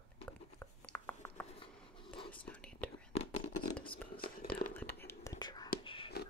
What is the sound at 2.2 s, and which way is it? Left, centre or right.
Whispering, left.